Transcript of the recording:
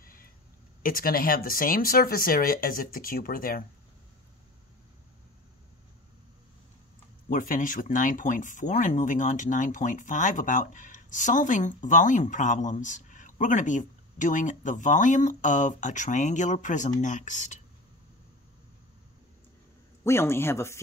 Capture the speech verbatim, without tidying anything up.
It's gonna have the same surface area as if the cube were there. We're finished with nine point four and moving on to nine point five about solving volume problems. We're gonna be doing the volume of a triangular prism next. We only have a few.